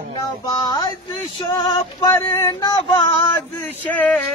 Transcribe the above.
नवाजिशों पर नवाजिशें।